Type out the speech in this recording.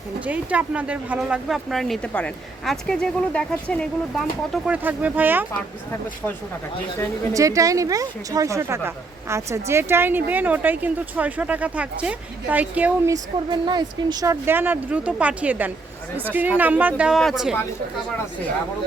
যেইটা আপনাদের ভালো লাগবে আপনারা নিতে পারেন। আজকে যেগুলো দেখাচ্ছেন এগুলোর দাম কত করে থাকবে ভাইয়া? পার পিস থাকবে 600 টাকা, যেটাই নেবেন। যেটাই নিবে 600 টাকা। আচ্ছা, যেটাই নিবেন ওটাই কিন্তু 600 টাকা থাকছে, তাই কেউ মিস করবেন না। স্ক্রিনশট দেন আর দ্রুত পাঠিয়ে দেন। স্ক্রিনে নাম্বার দেওয়া আছে। বালিশের কাভার আছে আবার।